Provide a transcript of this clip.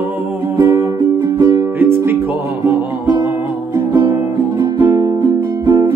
It's because.